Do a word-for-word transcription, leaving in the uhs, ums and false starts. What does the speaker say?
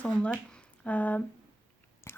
Onlar ə,